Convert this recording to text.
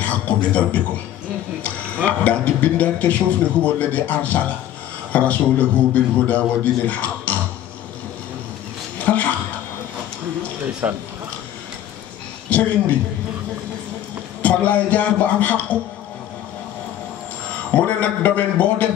Xaqu min rabbikum. Daal di bindaat ca suuf ne huwa alladi arsala rasulahu bil huda wa dinil xaq al xaq. Sëriñ bi, fan laay jaar ba am xaqu? Mu ne nag domaine boo dem.